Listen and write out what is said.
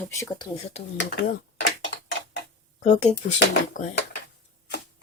접시 같은 거 있었던 거고요. 그렇게 보시면 될 거예요.